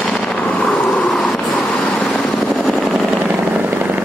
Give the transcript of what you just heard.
(no speech)